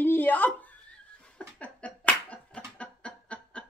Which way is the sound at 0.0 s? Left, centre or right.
Left.